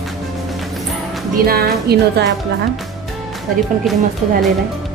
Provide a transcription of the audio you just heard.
बिना इनोचा आहे आपला हा, तरी पण किती मस्त झालेला आहे.